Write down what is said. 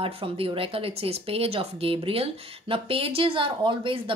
From the oracle, it says Page of Gabriel. Now pages are always the